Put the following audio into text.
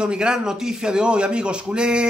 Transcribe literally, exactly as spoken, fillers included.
Mi gran noticia de hoy, amigos culés.